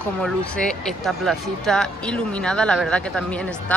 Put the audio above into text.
Como luce esta placita iluminada, la verdad que también está